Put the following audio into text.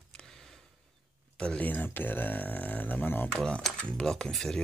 Pallina per la manopola, blocco inferiore.